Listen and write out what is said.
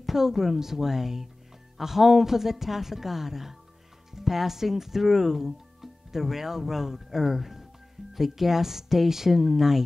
Pilgrim's Way, a home for the Tathagata, passing through the railroad earth, the gas station night.